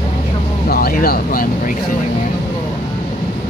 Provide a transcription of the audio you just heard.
No, he's not applying the brakes anymore.